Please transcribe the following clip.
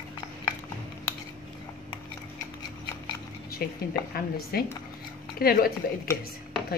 شايفين بقت عامله إزاي كده؟ دلوقتي بقت جاهزة. طيب.